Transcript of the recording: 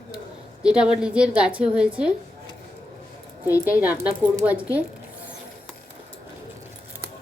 যেটা আমার নিজের গাছে হয়েছে। তো এইটাই রান্না করব আজকে।